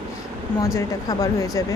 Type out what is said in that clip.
মজার একটা খাবার হয়ে যাবে।